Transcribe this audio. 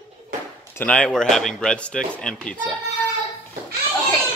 Tonight we're having breadsticks and pizza. Okay.